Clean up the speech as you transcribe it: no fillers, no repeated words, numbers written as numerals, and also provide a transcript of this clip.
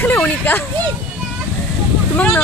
큰 애 오니까. 도망.